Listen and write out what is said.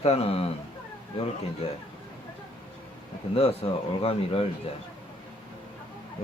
일단은 이렇게 이제 이렇게 넣어서 올가미를 이제.